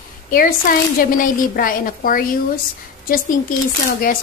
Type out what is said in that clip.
Air sign, Gemini, Libra, and Aquarius. Just in case na mag